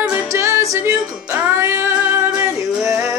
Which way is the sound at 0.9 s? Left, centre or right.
Right.